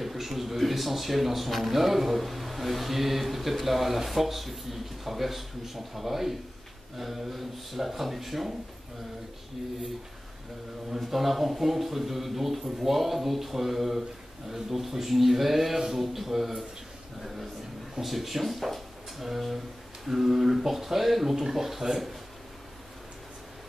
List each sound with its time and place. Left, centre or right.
0.0 s speech: centre
11.0 s a man's voice: centre
18.0 s a man's voice: centre